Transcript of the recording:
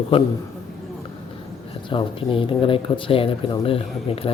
คน ถ้าชอบคลิปนี้ต้องก็ไลค์กดแชร์นะพี่น้องเด้อ เพื่อเป็นกำลัง